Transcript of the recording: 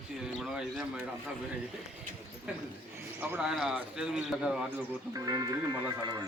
ఇదే మరి అంతా పోయినాయి. అప్పుడు ఆయన స్టేజ్ మీద ఆర్టీఓ కోర్టు 3 ఏళ్ళు తిరిగి మళ్ళీ సెలవు.